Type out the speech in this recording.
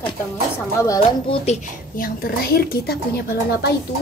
Ketemu sama balon putih. Yang terakhir kita punya balon apa itu?